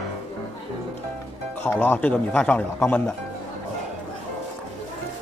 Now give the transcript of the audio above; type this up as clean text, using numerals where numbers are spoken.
烤了啊，这个米饭上来了，刚焖的。